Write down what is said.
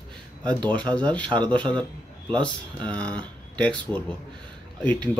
প্রায় 10,000, 10,500 plus tax পড়বো, 18।